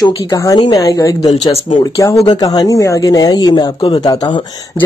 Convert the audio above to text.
Show की कहानी में आएगा एक दिलचस्प मोड़। क्या होगा कहानी में आगे नया, ये मैं आपको बताता हूँ।